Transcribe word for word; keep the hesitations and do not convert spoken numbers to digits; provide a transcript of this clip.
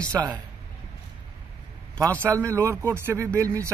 हिस्सा है। पांच साल में लोअर कोर्ट से भी बेल मिल।